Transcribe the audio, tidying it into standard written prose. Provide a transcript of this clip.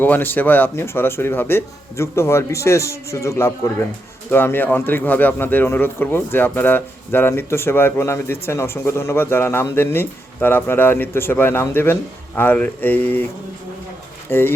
ভগবানের সেবায় আপনিও সরাসরিভাবে যুক্ত হওয়ার বিশেষ সুযোগ লাভ করবেন। তো আমি আন্তরিকভাবে আপনাদের অনুরোধ করব যে আপনারা যারা নিত্য সেবায় প্রণামী দিচ্ছেন অসংখ্য ধন্যবাদ। যারা নাম দেননি তারা আপনারা নিত্য সেবায় নাম দেবেন। আর এই এই।